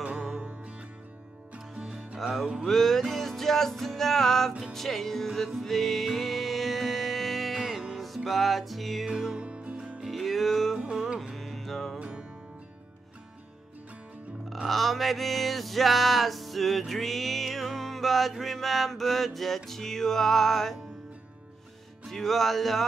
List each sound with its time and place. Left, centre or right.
0.4 s music: right
2.1 s music: centre
9.4 s music: right
10.0 s music: centre
12.0 s music: right
14.7 s music: centre
22.0 s music: centre